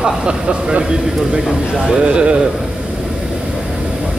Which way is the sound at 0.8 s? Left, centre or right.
Centre.